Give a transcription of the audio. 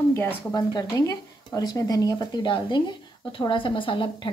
हम गैस को बंद कर देंगे और इसमें धनिया पत्ती डाल देंगे और थोड़ा सा मसाला ठंडा।